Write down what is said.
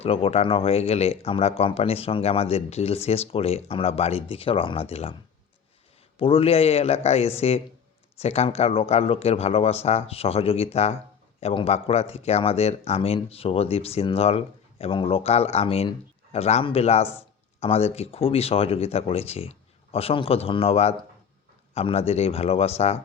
গোটানো হয়ে গেলে আমরা কোম্পানির সঙ্গে আমাদের ড্রিল শেষ করে আমরা বাড়ির দিকে রওনা দিলাম। পুরুলিয়া এই এলাকায় এসে সেখানকার লোকাল লোকের ভালোবাসা, সহযোগিতা এবং বাঁকুড়া থেকে আমাদের আমিন শুভদীপ সিন্ধল এবং লোকাল আমিন রামবিলাস আমাদেরকে খুবই সহযোগিতা করেছে। অসংখ্য ধন্যবাদ আপনাদের এই ভালোবাসা।